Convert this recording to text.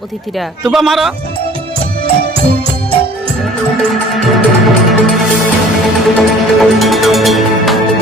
অতিথিরা। তুবা মারো।